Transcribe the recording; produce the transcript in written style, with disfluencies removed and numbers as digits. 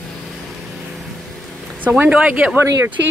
So when do I get one of your